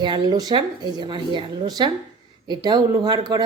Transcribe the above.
Hair lotion, এই যে আমার হেয়ার লোশন, এটাও লোহার কড়াই।